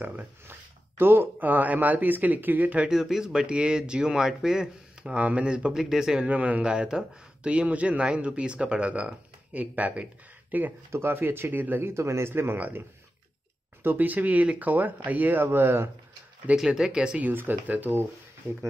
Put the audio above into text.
है। तो MRP इसके लिखी हुई है 30 रुपीज़, बट ये जियो मार्ट पे मैंने Republic day cell में मंगाया था, तो ये मुझे 9 रुपीज़ का पड़ा था एक पैकेट, ठीक है। तो काफ़ी अच्छी डील लगी तो मैंने इसलिए मंगा ली। तो पीछे भी यही लिखा हुआ है। आइए अब देख लेते हैं कैसे यूज़ करते हैं। तो एक।